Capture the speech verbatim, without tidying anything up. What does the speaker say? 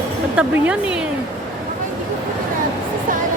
Ang tabi yan eh. Hindi ko po sinabi. Sa saan?